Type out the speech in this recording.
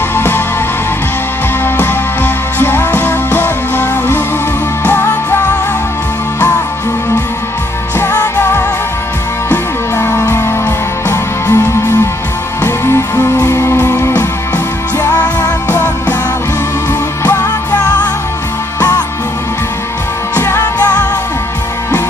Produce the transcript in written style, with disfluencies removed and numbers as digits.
Jangan pernah lupakan aku, jangan hilangkan diriku. Jangan pernah lupakan aku, jangan.